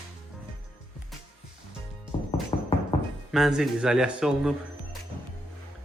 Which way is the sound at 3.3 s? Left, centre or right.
Centre.